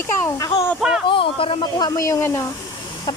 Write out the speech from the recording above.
Ikaw. Ako pa? Oo, para makuha mo yung ano.